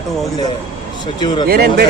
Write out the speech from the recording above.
ಸಚಿವರು. ಏನೇನ್.